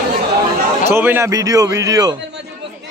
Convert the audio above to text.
ছবি না, video video.